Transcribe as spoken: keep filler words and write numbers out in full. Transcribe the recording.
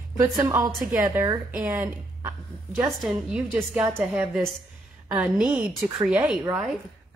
Puts them all together. And Justin, you've just got to have this uh, need to create, right?